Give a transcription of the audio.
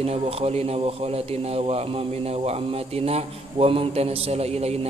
Wa khalina wa khalatina wa amamina wa ammatina wa man tanassala ilaina.